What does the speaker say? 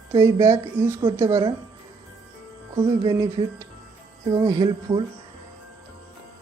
তো এই bag use করতে পারেন, খুবই বেনিফিট এবং হেল্পফুল।